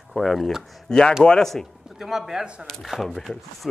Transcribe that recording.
Qual é a minha. E agora sim. Tu tem uma Bersa, né? Uma Bersa.